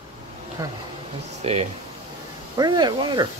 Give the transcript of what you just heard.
Huh, let's see. Where's that water?